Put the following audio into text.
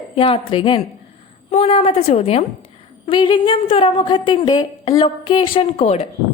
യാത്രികൻ. മൂന്നാമത്തെ ചോദ്യം, വിഴിഞ്ഞം തുറമുഖത്തിന്റെ ലൊക്കേഷൻ കോഡ്.